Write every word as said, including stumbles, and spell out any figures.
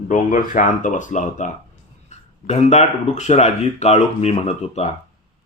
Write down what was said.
डोंगर शांत बसला होता. घनदाट वृक्षराजीत काळोख मी म्हणत होता.